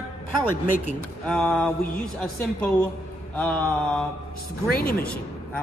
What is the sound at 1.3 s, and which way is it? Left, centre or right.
A man's voice, centre.